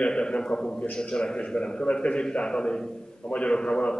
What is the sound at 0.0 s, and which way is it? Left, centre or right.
A man's voice, left.